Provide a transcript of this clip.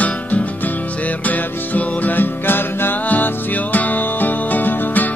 Se realizó la encarnación.